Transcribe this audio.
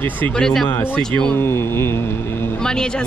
De seguir Por exemplo, uma linha de